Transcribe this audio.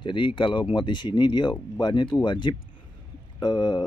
Jadi kalau muat di sini dia bannya itu wajib.